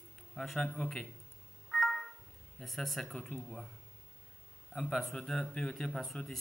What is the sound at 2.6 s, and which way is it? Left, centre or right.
Speech, centre.